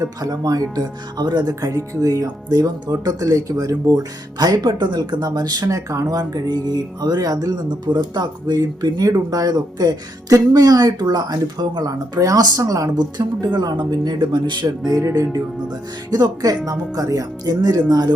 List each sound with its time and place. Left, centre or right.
0.0 s speech: right
1.6 s speech: right
2.2 s speech: right
14.9 s speech: right
16.0 s speech: right